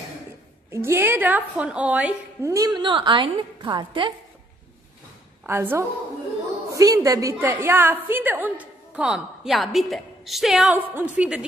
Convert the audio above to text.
Jeder von euch nimmt nur eine Karte. Also, finde bitte. Ja, finde und komm. Ja, bitte. Steh auf und finde die.